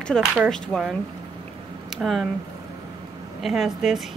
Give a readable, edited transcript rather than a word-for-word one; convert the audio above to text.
To the first one, it has this.